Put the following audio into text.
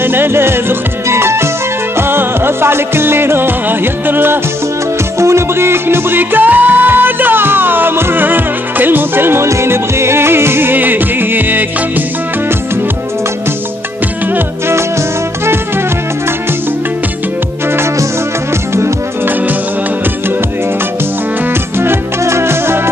أنا لا زخت بيك، افعلك اللي راه يهدر، ونبغيك نبغيك هذا عمر tellement tellement اللي نبغيك.